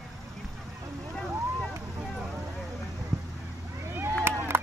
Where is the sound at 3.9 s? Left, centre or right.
Right.